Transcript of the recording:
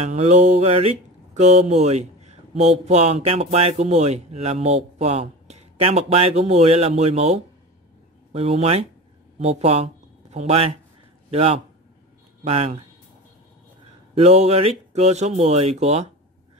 Logarit cơ 10, 1 phần căn bậc 3 của 10 là 1 phần căn bậc 3 của 10 là 10 mũ, 10 mũ mấy? 1 phần 3, được không? Bằng logarit cơ số 10 của.